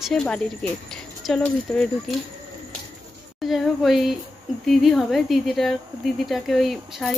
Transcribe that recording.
বাড়ির গেট, চলো ভিতরে ঢুকি। যাই হোক, ওই দিদি হবে, দিদিটাকে ওই শাড়ি।